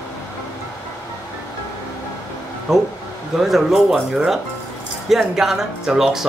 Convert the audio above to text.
好，咁樣就撈勻佢啦。一陣間咧就落水。